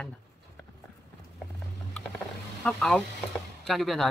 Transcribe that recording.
好，这样就变成。